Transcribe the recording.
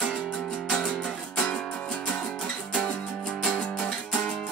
(no speech)